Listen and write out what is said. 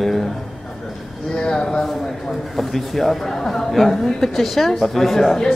Patricia. Yeah. Patricia? Patricia.